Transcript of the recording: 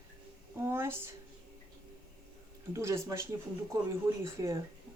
Ось. Дуже смачні фундукові горіхи.